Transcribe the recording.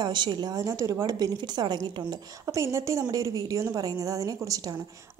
ആവശ്യമില്ല, അതിനകത്ത് ഒരുപാട് ബെനിഫിറ്റ്സ് അടങ്ങിയിട്ടുണ്ട്. അപ്പോൾ ഇന്നത്തെ നമ്മുടെ ഒരു വീഡിയോ എന്ന് പറയുന്നത് അതിനെക്കുറിച്ചിട്ടാണ്.